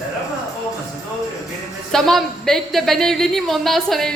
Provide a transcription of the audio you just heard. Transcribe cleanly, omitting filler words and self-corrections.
Ama olmasa da oluyor. Benim mesela Tamam bekle, ben evleneyim ondan sonra.